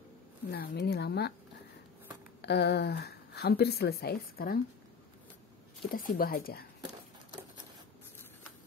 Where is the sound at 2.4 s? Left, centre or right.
Left.